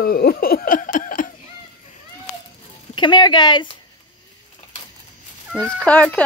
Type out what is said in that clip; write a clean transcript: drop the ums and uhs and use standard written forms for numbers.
Come here, guys. There's a car coming.